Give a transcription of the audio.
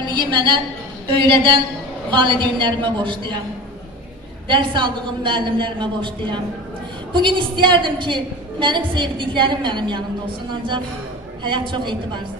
Mənə öyrədən valideynlərimə borcluyam. Dərs aldığım müəllimlərimə borcluyam. Bugün istəyərdim ki, mənim sevdiklərim mənim yanımda olsun, ancaq həyat çox etibarsızdır.